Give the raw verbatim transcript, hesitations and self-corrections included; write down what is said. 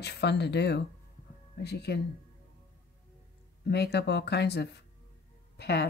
Fun to do, as you can make up all kinds of patterns.